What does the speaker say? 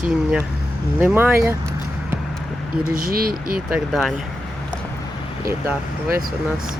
Тіння немає, іржі і так далі. І дах весь у нас.